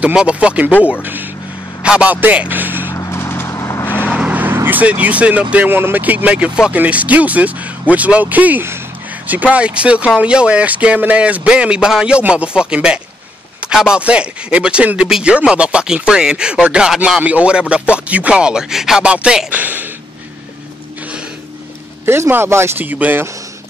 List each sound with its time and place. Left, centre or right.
0.0 s speech: centre
1.8 s a man's voice: centre
2.9 s a sound: left
3.5 s vehicle: left
4.2 s vehicle: right
4.6 s speech: right
5.7 s speech: right; by 17.2 s centre
17.2 s speech: centre
19.6 s a sound: right
22.0 s speech: right
22.8 s speech: right